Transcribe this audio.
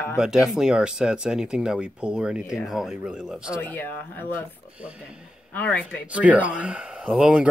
But definitely our sets, anything that we pull or anything, Holly really loves to. Oh, yeah. I love them. All right, babe. Bring it on. Alolan.